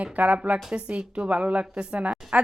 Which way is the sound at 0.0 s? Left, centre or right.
Right.